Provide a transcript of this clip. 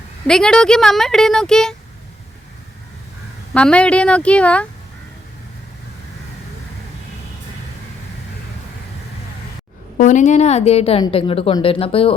ഇതിങ്ങോട്ട് നോക്കി, മമ്മ എവിടെയാ നോക്കിയേ? മമ്മ എവിടെയാ നോക്കിയേ? വാ. ഓനെ ഞാൻ ആദ്യമായിട്ടാണ് കേട്ടോ ഇങ്ങോട്ട് കൊണ്ടുവരുന്നത്. അപ്പോൾ